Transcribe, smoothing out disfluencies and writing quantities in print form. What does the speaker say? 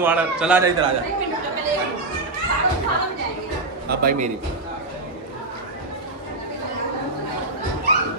चला जा इधर आ जा। अब भाई मेरी।